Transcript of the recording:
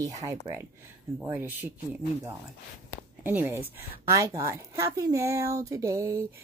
Hybrid. And boy, does she keep me going. Anyways, I got Happy Mail today.